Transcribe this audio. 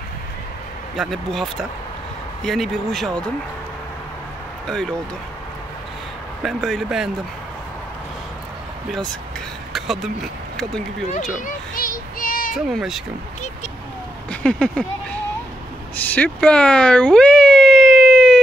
Yani bu hafta yeni bir ruj aldım. Öyle oldu. Ben böyle beğendim. Biraz kadın gibi olacağım. Tamam aşkım. Süper. Whee!